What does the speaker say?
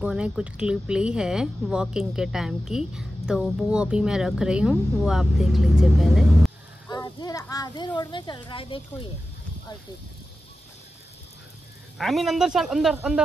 ने कुछ क्लिप ली है वॉकिंग के टाइम की, तो वो अभी मैं रख रही हूँ, वो आप देख लीजिए पहले। आधे आधे रोड में चल रहा है, देखो ये अर्पित। आमीन अंदर चल, अंदर अंदर।